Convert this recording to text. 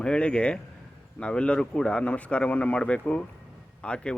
ಮಹಿಳೆಗೆ ನಾವೆಲ್ಲರೂ ಕೂಡ ನಮಸ್ಕಾರವನ್ನು ಮಾಡಬೇಕು. ಆಕೆ.